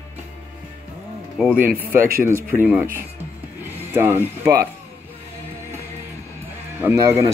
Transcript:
All the infection is pretty much done, but I'm now going to